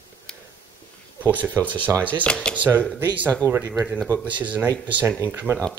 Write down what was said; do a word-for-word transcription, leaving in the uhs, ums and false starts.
Portafilter sizes. So these I've already read in the book. This is an eight percent increment up.